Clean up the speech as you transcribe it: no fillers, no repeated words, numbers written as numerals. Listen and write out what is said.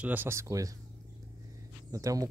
Dessas coisas. Eu tenho um.